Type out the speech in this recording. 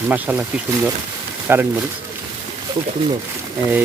মাশাআল্লাহ কি সুন্দর কারেন্ট মরিচ, খুব সুন্দর। এই।